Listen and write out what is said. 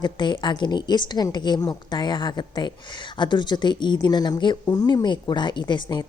ಆಗುತ್ತೆ, ಹಾಗೆಯೇ ಎಷ್ಟು ಗಂಟೆಗೆ ಮುಕ್ತಾಯ ಆಗುತ್ತೆ, ಅದ್ರ ಜೊತೆ ಈ ದಿನ ನಮಗೆ ಹುಣ್ಣಿಮೆ ಕೂಡ ಇದೆ ಸ್ನೇಹಿತರೆ.